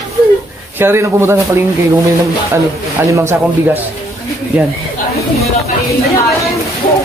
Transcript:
Siya rin ang pumunta sa palengke, bumili ng ano, 5 sakong bigas. Yan.